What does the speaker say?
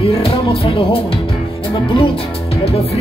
Die rammelt van de honger en mijn bloed dat bevriest.